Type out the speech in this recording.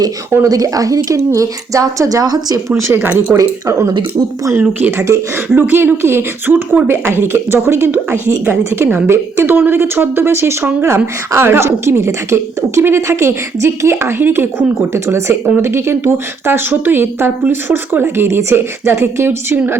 অন্যদিকে আহিরিকে নিয়ে যাওয়া হচ্ছে পুলিশের গাড়ি করে, আর অন্যদিকে উৎপল লুকিয়ে থাকে, লুকিয়ে লুকিয়ে শ্যুট করবে আহিরিকে যখনই কিন্তু আহিরি গাড়ি থেকে নামবে। কিন্তু অন্যদিকে ছদ্মবেশে সংগ্রাম আর উকি মেরে থাকে যে কে আহিরিকে খুন করতে চলেছে। অন্যদিকে কিন্তু তার সত্যই তার পুলিশ ফোর্সকেও লাগিয়ে দিয়েছে যাতে কেউ কিছু।